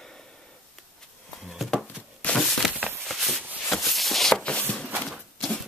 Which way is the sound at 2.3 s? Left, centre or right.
Left.